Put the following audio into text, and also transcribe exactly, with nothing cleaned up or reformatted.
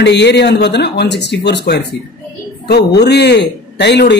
Area வந்து பார்த்தோன்னா one sixty four square feet. இப்போ ஒரு டைலோட.